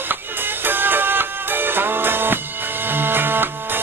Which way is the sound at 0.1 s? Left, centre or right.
Right.